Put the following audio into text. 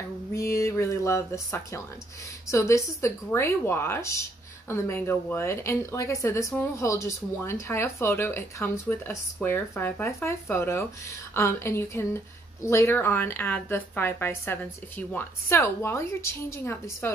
I really, really love the succulent. So this is the gray wash on the Mangowood, and like I said, this one will hold just one tile photo. It comes with a square 5x5 photo, and you can later on add the 5x7s if you want. So while you're changing out these